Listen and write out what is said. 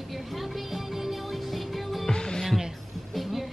Kenyang ya?